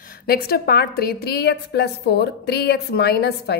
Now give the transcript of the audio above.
Next part 3, 3x plus 4, 3x minus 5.